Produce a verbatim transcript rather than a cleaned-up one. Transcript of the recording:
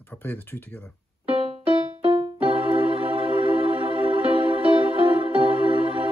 If I play the two together.